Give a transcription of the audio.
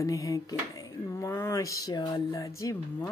बने हैं कि नहीं। माशाअल्लाह जी।